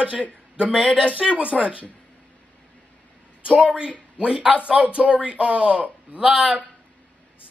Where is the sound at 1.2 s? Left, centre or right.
Right.